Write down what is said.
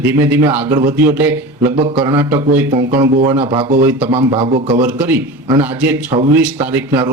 ધીમે ધીમે આગળ વધ્યું એટલે લગભગ કર્ણાટક હોય, કોંકણ ગોવાના ભાગો હોય, તમામ ભાગો કવર કરી અને આજે 26 તારીખના રોજ.